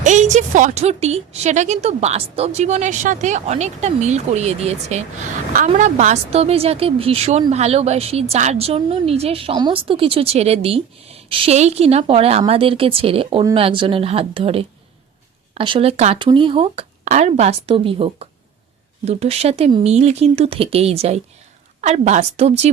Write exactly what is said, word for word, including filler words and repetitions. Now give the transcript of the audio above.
এই যে ফটোটি, সেটা কিন্তু বাস্তব জীবনের সাথে অনেকটা মিল করিয়ে দিয়েছে। আমরা বাস্তবে যাকে ভীষণ ভালোবাসি, যার জন্য নিজের সমস্ত কিছু ছেড়ে দিই, সেই কিনা পরে আমাদেরকে ছেড়ে অন্য একজনের হাত ধরে। আসলে কার্টুনই হোক আর বাস্তবই হোক, দুটোর সাথে মিল কিন্তু থেকেই যায়। আর বাস্তব জীবন।